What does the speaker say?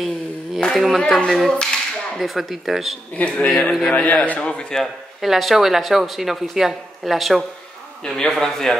Y ahí tengo un montón de fotitos de William y Laia. Show oficial. En la show, sin oficial. En la show. Y el mío Francia.